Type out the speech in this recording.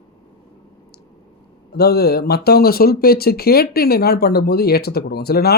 அதாவது மற்றவங்க சொல் பேச்சு கேட்டு இந்த நாள் பண்ணும்போது ஏற்றத்தை கொடுக்கும். சில